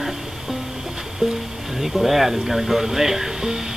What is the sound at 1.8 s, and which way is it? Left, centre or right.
Speech, centre.